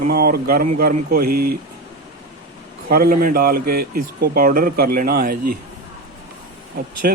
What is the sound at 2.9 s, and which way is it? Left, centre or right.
Speech, right.